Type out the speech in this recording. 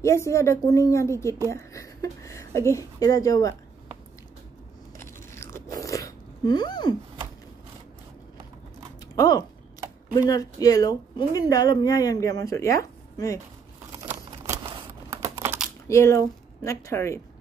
Ya sih, ada kuningnya dikit ya. Oke, kita coba. Oh, bener yellow. Mungkin dalamnya yang dia maksud ya. Nih. Yellow nectarine.